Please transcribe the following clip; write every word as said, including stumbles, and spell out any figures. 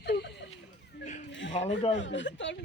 ভালো কাজ।